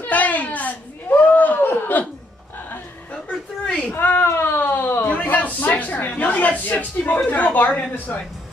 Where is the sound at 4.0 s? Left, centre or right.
Left.